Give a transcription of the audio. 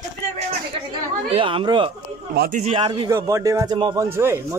यो हाम्रो भतिजी आरबीको बर्थडेमा चाहिँ म पनि छु है। म।